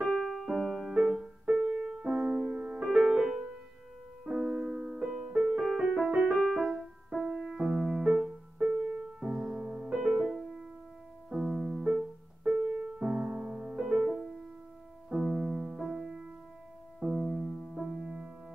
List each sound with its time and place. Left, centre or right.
0.1 s music: centre
1.0 s music: centre
1.5 s music: centre
4.5 s music: right; by 6.0 s centre
6.0 s music: right
6.3 s music: centre
10.2 s music: centre
17.0 s music: centre